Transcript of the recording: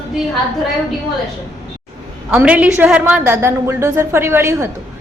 સુધી હાથ ધરાયું ડિમોલેશન. અમરેલી શહેરમાં દાદાનું બુલડોઝર ફરી વળ્યું હતું.